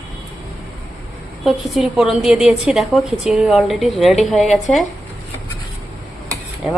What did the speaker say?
তো খিচুড়ি ফোড়ন দিয়ে দিয়েছি, দেখো খিচুড়ি অলরেডি রেডি হয়ে গেছে। এবার।